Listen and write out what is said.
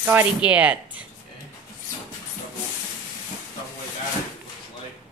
Gotta get. Okay. Double A battery, it looks like.